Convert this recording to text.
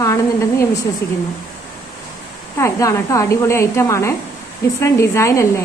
കാണുന്നുണ്ടെന്ന് ഞാൻ വിശ്വസിക്കുന്നു കേട്ടോ. ഇതാണ് കേട്ടോ, അടിപൊളി ഐറ്റമാണ്. ഡിഫറെൻറ്റ് ഡിസൈൻ അല്ലേ?